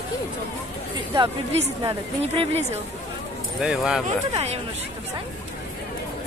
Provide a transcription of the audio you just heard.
Да, приблизить надо. Ты не приблизил. Да и ладно. Ну туда немножечко встань.